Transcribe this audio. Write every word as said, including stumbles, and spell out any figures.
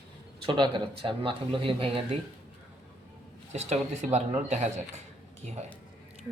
ছোট আকার হচ্ছে। আমি মাথাগুলো খালি ভেঙে দিই, চেষ্টা করতেছি বাড়ানোর, দেখা যাক কি হয়।